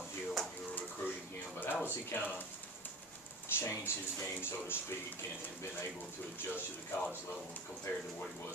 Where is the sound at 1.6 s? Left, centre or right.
Left.